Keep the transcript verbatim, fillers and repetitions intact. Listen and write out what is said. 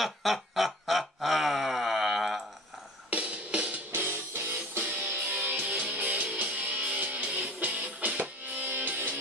Ha ha ha ha!